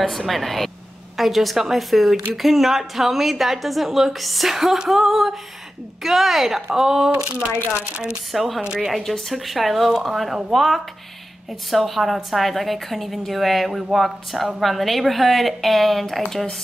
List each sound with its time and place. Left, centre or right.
0.3 s a woman's voice: centre
7.2 s speech: right
8.3 s a woman's voice: centre
8.6 s speech: centre
8.9 s a woman's voice: centre